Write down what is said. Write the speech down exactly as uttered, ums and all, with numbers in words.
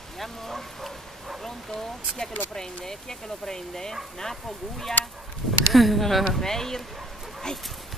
Andiamo? Pronto? Chi è che lo prende? Chi è che lo prende? Napo, Guia, Meir. Ehi.